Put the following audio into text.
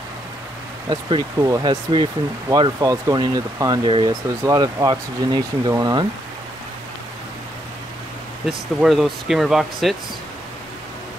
That's pretty cool. It has three different waterfalls going into the pond area, so there's a lot of oxygenation going on. This is where those skimmer box sits.